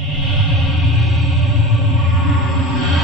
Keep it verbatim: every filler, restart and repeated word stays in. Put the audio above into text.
(no speech)